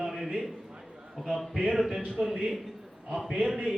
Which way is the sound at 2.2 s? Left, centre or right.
Right.